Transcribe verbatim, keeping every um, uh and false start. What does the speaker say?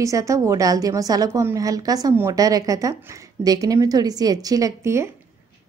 पीसा था वो डाल दिया। मसाला को हमने हल्का सा मोटा रखा था, देखने में थोड़ी सी अच्छी लगती है।